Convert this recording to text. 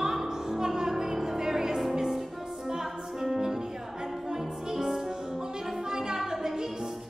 On my way to the various mystical spots in India and points east, only to find out that the East